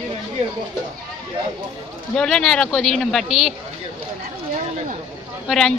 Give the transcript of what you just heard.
எவ்வளோ நேரம் கொதிக்கணும் பாட்டி? ஒரு 5.